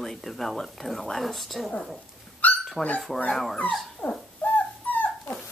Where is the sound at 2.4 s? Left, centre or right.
Left.